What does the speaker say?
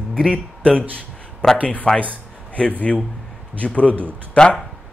Gritante para quem faz review de produto, tá?